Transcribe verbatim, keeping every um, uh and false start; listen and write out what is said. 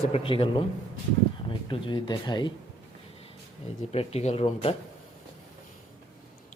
Practical room, আমি একটু যদি দেখাই, এই যে প্র্যাকটিক্যাল রুমটা।